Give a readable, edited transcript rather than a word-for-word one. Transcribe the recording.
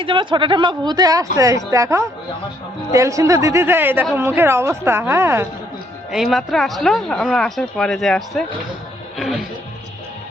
এই যে আমার ছোট ঠাম্মা ভূতে আসছে, দেখো তেল সিন্ধু দিতে যায়, দেখো মুখের অবস্থা। হ্যাঁ, এইমাত্র আসলো, আমরা আসার পরে যে আসছে।